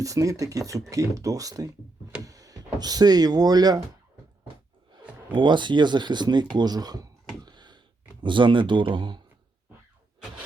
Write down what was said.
Міцний такий, цупкий, товстий. Все, і вуаля. У вас є захисний кожух за недорого.